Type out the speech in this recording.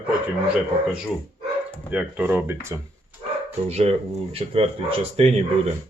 Потім вже покажу, як то робиться. То вже у четвертій частині буде.